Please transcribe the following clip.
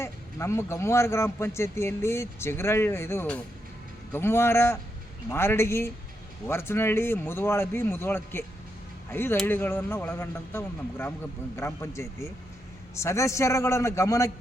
ನಮ್ಮ ಗಂವಾರ ಗ್ರಾಮ ಪಂಚಾಯತಿಯಲ್ಲಿ ಚಿಗರಳ್ಳಿ, ಇದು ಗಂವಾರ, ಮಾರಡಗಿ, ವರ್ಚನಹಳ್ಳಿ, ಮುದುವಾಳ ಬಿ, ಮುದುವಾಳ ಕೆ, 5 ಹಳ್ಳಿಗಳನ್ನು ಒಳಗೊಂಡಂಥ ಒಂದು ನಮ್ಮ ಗ್ರಾಮ ಪಂಚಾಯತಿ ಸದಸ್ಯರುಗಳನ್ನು ಗಮನಕ್ಕೆ.